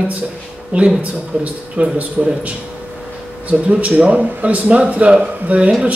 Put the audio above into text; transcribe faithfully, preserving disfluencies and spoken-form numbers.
Limits, on koristi tu englesku reč. Zaključio on, ali smatra da je engleski.